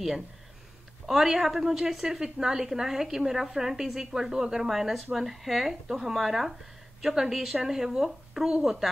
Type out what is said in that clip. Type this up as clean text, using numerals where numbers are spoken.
और यहाँ पे मुझे सिर्फ इतना लिखना है कि मेरा front is equal to अगर -1 है तो हमारा जो कंडीशन है वो ट्रू होता।